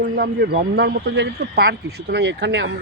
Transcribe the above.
বললাম যে রমনার মতো জায়গাটা তো পার্কই, সুতরাং এখানে আমরা।